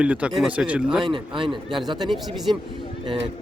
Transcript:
Milli takıma seçildiler. Aynen. Yani zaten hepsi bizim.